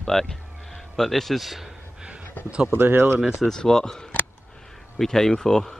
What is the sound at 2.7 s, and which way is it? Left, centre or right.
Speech, right.